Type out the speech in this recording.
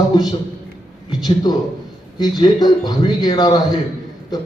सांगू इच्छितो की जे काही भाविक येणार आहेत तर.